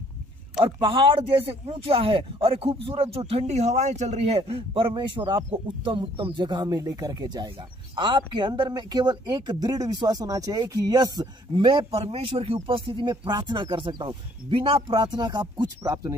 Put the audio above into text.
और पहाड़ जैसे ऊंचा है और एक खूबसूरत जो ठंडी हवाएं चल रही है, परमेश्वर आपको उत्तम उत्तम जगह में लेकर के जाएगा। आपके अंदर में केवल एक दृढ़ विश्वास होना चाहिए कि यस, मैं परमेश्वर की उपस्थिति में प्रार्थना कर सकता हूं। बिना प्रार्थना का आप कुछ प्राप्त नहीं।